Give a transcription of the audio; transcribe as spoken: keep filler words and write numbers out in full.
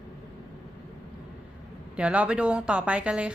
เดี๋ยวเราไปดูองค์ต่อไปกันเลย